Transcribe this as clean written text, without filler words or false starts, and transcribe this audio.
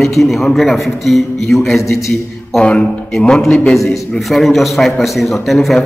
Making 150 USDT on a monthly basis, referring just 5 persons or telling 5